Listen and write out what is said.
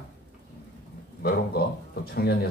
뭐 이런 거, 또 청년.